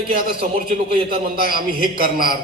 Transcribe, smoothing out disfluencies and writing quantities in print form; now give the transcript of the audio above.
की आता समोरचे लोक येतात, म्हणतात आम्ही हे करणार.